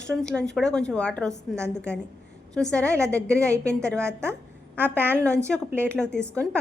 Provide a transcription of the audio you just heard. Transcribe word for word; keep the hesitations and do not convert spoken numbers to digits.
మష్రూమ్స్లోంచి కూడా కొంచెం వాటర్ వస్తుంది, అందుకని. చూసారా, ఇలా దగ్గరగా అయిపోయిన తర్వాత ఆ ప్యాన్లోంచి ఒక ప్లేట్లోకి తీసుకొని.